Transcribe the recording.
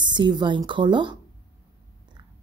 Silver in color.